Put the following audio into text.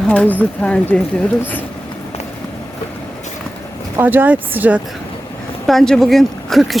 Havuzu tercih ediyoruz. Acayip sıcak. Bence bugün 43.